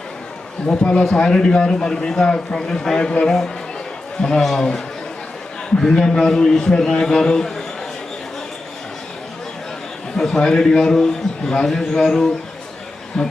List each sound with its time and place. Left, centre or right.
0.6 s a man's voice: left
1.0 s a man's voice: centre
10.2 s a man's voice: centre